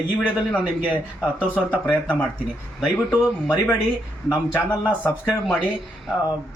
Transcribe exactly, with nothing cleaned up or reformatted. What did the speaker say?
ಈ ವಿಡಿಯೋದಲ್ಲಿ ನಾನು ನಿಮಗೆ ತೋರಿಸುವಂಥ ಪ್ರಯತ್ನ ಮಾಡ್ತೀನಿ. ದಯವಿಟ್ಟು ಮರಿಬೇಡಿ, ನಮ್ಮ ಚಾನಲ್ನ ಸಬ್ಸ್ಕ್ರೈಬ್ ಮಾಡಿ. ಆ,